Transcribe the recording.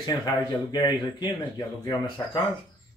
R$ 600 de aluguéis aqui, né? De aluguel nessa casa.